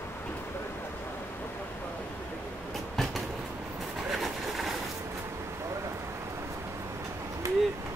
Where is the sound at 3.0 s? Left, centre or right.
Centre.